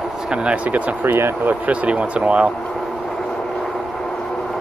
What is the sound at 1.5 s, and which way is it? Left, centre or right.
Speech, right.